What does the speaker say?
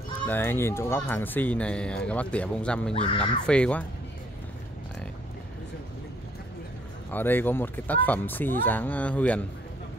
Đấy, nhìn chỗ góc hàng si này các bác tỉa bông răm mình nhìn ngắm phê quá. Đấy. Ở đây có một cái tác phẩm si dáng huyền.